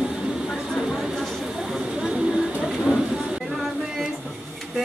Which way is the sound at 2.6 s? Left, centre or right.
Centre.